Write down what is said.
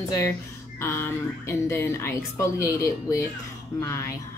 And then I exfoliate it with my